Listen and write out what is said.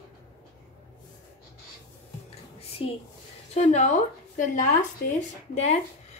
See, so now the last is that.